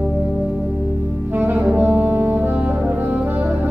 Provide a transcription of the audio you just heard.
(no speech)